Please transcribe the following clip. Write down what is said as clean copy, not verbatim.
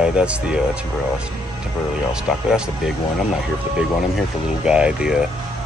That's the temporarily all stock, but that's the big one. I'm not here for the big one. I'm here for the little guy, the